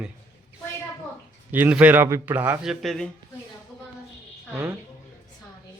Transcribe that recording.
ఏంది ఫైర్ ఆపు ఇప్పుడు ఆఫ్ చెప్పేది? ఆ?